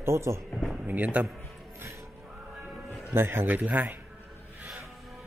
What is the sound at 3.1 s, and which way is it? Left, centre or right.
Speech, right.